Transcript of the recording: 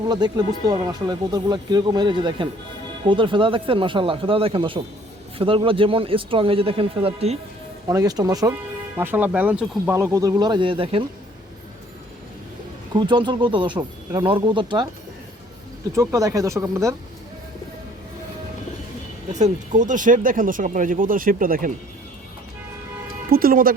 দেখলে বুঝতে পারবেন আসলে কবুতরগুলো কীরকমের। এই যে দেখেন কবুতর ফেদার দেখছেন, মাশাআল্লাহ ফেদার দেখেন দর্শক, ফেদারগুলো যেমন স্ট্রং, এই যে দেখেন ফেদারটি অনেক স্ট্রং দর্শক, মাশাআল্লাহ ব্যালেন্সও খুব ভালো কবুতরগুলোর। এই যে দেখেন খুব চঞ্চল কবুতর দর্শক, এটা নর কবুতরটা। একটু চোখটা দেখায় দর্শক আপনাদের, দেখছেন কবুতর শেপ দেখেন দর্শক আপনারা, এই যে কবুতর শেপটা দেখেন পুতুলের মতো।